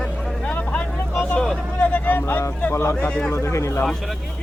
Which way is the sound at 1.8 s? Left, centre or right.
Left.